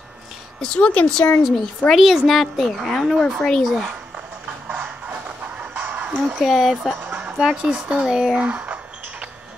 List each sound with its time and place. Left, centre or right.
0.6 s speech: centre
1.4 s a woman's voice: centre
4.7 s music: right
6.3 s a woman's voice: centre
7.0 s music: right
7.3 s speech: centre
8.4 s speech: right